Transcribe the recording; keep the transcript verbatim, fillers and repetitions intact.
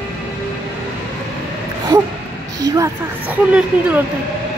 헉, 기와사 손을 흔들어대.